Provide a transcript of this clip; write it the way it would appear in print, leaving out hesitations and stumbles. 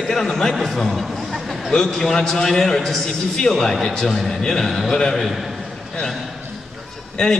Get on the microphone. Luke, you want to join in? Or just if you feel like it, join in. You know, whatever. You know.